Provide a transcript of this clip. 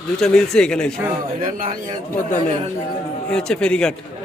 দুইটা মিলছে এখানে এসে। পদ্মা মেঘনা। এই হচ্ছে ফেরিঘাট।